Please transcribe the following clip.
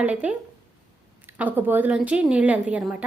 వాళ్ళైతే ఒక బోధులోంచి నీళ్ళు వెళ్తాయి అనమాట.